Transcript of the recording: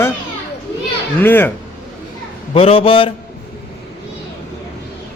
म्य. बरोबर.